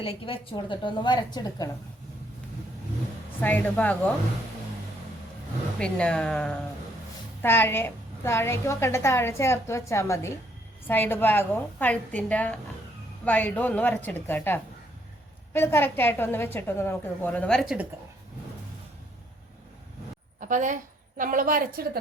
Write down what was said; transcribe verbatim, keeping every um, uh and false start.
ഇതിലേക്ക് വെച്ച് കൊടുത്തിട്ടൊന്ന് വരച്ചെടുക്കണം. സൈഡ് ഭാഗവും പിന്നെ താഴെ താഴേക്ക് വെക്കേണ്ട താഴെ ചേർത്ത് വെച്ചാൽ മതി. സൈഡ് ഭാഗവും കഴുത്തിന്റെ വൈഡും ഒന്ന് വരച്ചെടുക്കുക കേട്ടോ. അപ്പോൾ ഇത് കറക്റ്റായിട്ടൊന്ന് വെച്ചിട്ടൊന്ന് നമുക്കിതുപോലെ ഒന്ന് വരച്ചെടുക്കാം. അപ്പോൾ അതെ, നമ്മൾ വരച്ചെടുത്ത.